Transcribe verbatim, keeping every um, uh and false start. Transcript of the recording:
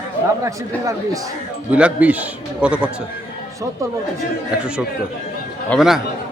দাম রাখছি দুই লাখ বিশ। দুই লাখ বিশ। কত করছে? সত্তর বলতেছে। একশো সত্তর হবে না?